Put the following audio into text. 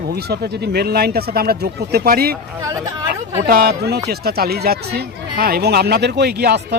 ভবিষ্যতে যদি মেন লাইনটার সাথে আমরা যোগ করতে পারি, ওটার জন্য চেষ্টা চালিয়ে যাচ্ছি। হ্যাঁ, এবং আপনাদেরকেও এগিয়ে আসতে হবে।